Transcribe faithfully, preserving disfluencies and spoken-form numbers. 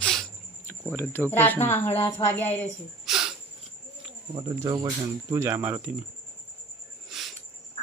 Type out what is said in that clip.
College જવું પડશે. રાતના સાડા આઠ વાગે આવી રહેશે. કોલેજ જવું પડશે ને. તું જા મારુતિની.